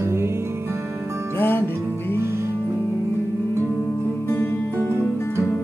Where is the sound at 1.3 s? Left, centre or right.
Left.